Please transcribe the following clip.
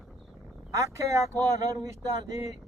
આખે આખો આ રણ વિસ્તાર જે.